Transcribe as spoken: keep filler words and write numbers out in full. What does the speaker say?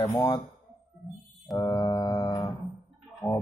Remote, eh, mau.